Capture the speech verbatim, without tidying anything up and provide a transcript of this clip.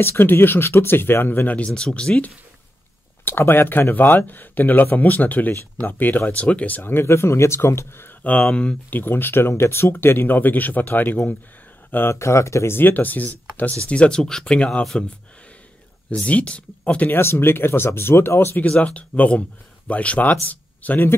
Könnte hier schon stutzig werden, wenn er diesen Zug sieht. Aber er hat keine Wahl, denn der Läufer muss natürlich nach B drei zurück, er ist ja angegriffen. Und jetzt kommt ähm, die Grundstellung, der Zug, der die norwegische Verteidigung äh, charakterisiert. Das ist, das ist dieser Zug Springer A fünf. Sieht auf den ersten Blick etwas absurd aus, wie gesagt. Warum? Weil Schwarz seine Entwicklung